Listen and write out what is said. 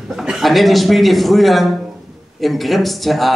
Annette spielte früher im Grips-Theater.